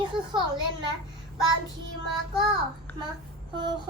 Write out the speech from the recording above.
นี่คือของเล่นนะ บางทีมาก็มาโฮ